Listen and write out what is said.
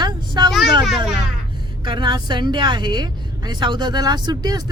साऊदादाला, कारण आज संडे आहे आणि साऊदादाला आज सुट्टी असते.